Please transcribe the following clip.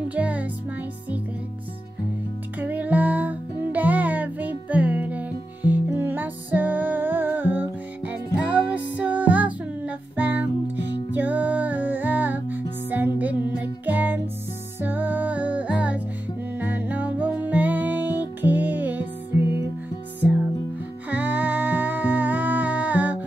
Just my secrets, to carry love and every burden in my soul. And I was so lost when I found your love, standing against all odds, and I know we'll make it through somehow.